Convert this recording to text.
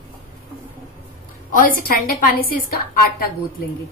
और इसे ठंडे पानी से इसका आटा गूंथ लेंगे।